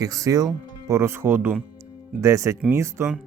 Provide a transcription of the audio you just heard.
Сил, по розходу 10 місто.